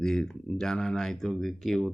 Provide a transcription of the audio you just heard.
জানা নাই তকদির, কেউ।